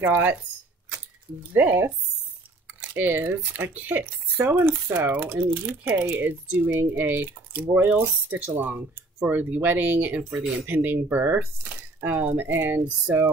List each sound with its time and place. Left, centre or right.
0.0 s speech: right
1.5 s speech: right
2.9 s speech: right
4.6 s speech: right
4.9 s speech: right